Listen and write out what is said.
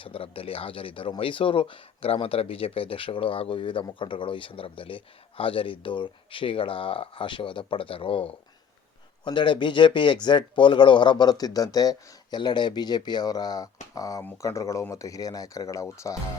ಸಂದರ್ಭದಲ್ಲಿ ಹಾಜರಿದ್ದರು. ಮೈಸೂರು ಗ್ರಾಮಾಂತರ ಬಿಜೆಪಿ ಅಧ್ಯಕ್ಷರುಗಳು ಹಾಗೂ ವಿವಿಧ ಮುಖಂಡರುಗಳು ಈ ಸಂದರ್ಭದಲ್ಲಿ ಹಾಜರಿದ್ದು ಶ್ರೀಗಳ ಆಶೀರ್ವಾದ ಪಡೆದರು. ಒಂದೆಡೆ ಬಿಜೆಪಿ ಎಕ್ಸಿಟ್ ಪೋಲ್ಗಳು ಹೊರಬರುತ್ತಿದ್ದಂತೆ ಎಲ್ಲೆಡೆ ಬಿಜೆಪಿಯವರ ಮುಖಂಡರುಗಳು ಮತ್ತು ಹಿರಿಯ ನಾಯಕರುಗಳ ಉತ್ಸಾಹ.